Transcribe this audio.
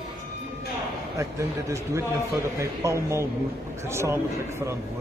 Ek dink dit is doodeenvoudig net almal moet gesamentlik verantwoordelik.